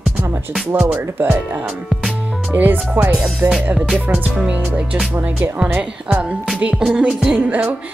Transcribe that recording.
how much it's lowered, but it is quite a bit of a difference for me, like just when I get on it. The only thing though